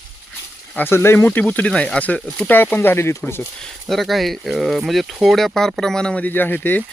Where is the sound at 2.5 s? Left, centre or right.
Left.